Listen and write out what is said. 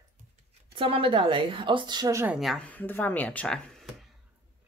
Co mamy dalej? Ostrzeżenia. Dwa miecze.